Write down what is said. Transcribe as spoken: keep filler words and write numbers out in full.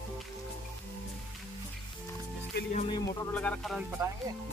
इसके लिए हमने ये मोटर लगा रखा था, पटाएंगे।